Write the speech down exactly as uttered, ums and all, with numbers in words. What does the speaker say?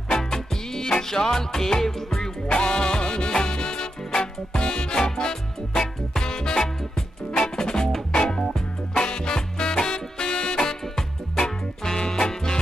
Each and every one.